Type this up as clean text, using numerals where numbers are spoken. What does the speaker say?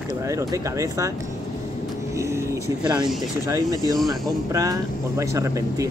Quebraderos de cabeza. Y sinceramente, si os habéis metido en una compra, os vais a arrepentir.